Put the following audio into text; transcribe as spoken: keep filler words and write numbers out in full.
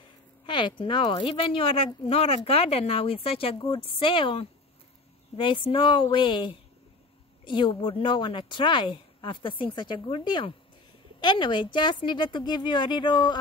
Heck no, even you are a, not a gardener, with such a good sale, there's no way you would not wanna try after seeing such a good deal. Anyway, just needed to give you a little